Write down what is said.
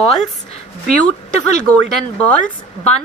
Balls, beautiful golden balls, 1.